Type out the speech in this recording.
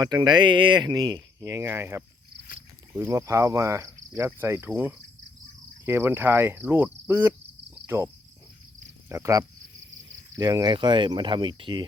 จังได้นี่ง่ายๆครับ ขุยมะพร้าวมายัดใส่ถุง เคเบิลไทรูดปื๊ดจบ นะครับ เดี๋ยวไงค่อยมาทำอีกที